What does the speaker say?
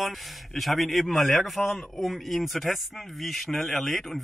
Ich habe ihn eben mal leer gefahren, um ihn zu testen, wie schnell er lädt und